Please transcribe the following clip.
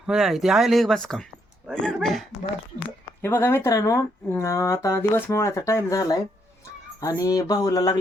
होय आई, ते आयला एक बस का. हे बघा मित्रांनो, आता दिवस मावळाचा टाइम झालाय आणि भाऊला लागले.